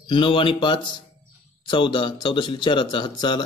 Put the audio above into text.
9 आणि 5 14, 14 4चा हातचा आला.